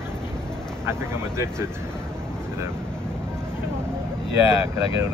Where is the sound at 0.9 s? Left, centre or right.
Right.